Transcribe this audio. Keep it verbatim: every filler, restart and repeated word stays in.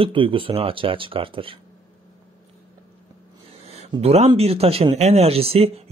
Duygusunu açığa çıkartır. Duran bir taşın enerjisi.